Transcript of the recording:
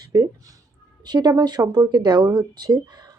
সেটা আমার সম্পর্কে দেওর হচ্ছে।